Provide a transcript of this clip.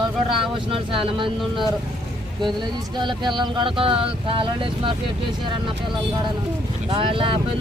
కూడా రావాల్సిన వాళ్ళు చాలా మంది ఉన్నారు. గదిలో తీసుకెళ్ళి పిల్లల్ని కూడా కాళ్ళు వేసి మరి పెట్టేశారన్న పిల్లలు కూడా. లేకపోయినా.